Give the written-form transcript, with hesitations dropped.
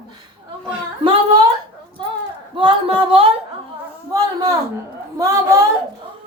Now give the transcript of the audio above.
মা বল, বল মা বল, বল মা, মা বল।